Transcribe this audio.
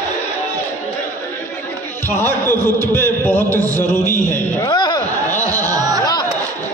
ठाट रुतबे बहुत जरूरी है।